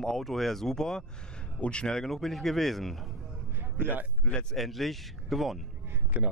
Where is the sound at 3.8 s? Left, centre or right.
Right.